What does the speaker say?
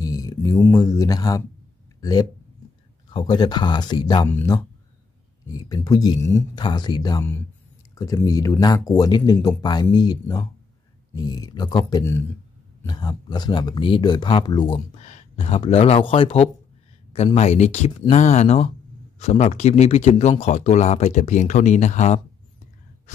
นิ้วมือนะครับ เล็บ เขาก็จะทาสีดำเนาะ นี่เป็นผู้หญิงทาสีดำ ก็จะมีดูน่ากลัวนิดนึงตรงปลายมีดเนาะ นี่แล้วก็เป็น นะครับลักษณะแบบนี้โดยภาพรวม นะครับแล้วเราค่อยพบ กันใหม่ในคลิปหน้าเนาะ สำหรับคลิปนี้พี่จินต้องขอตัวลาไปแต่เพียงเท่านี้นะครับ